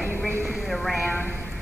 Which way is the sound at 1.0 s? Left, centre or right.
Left.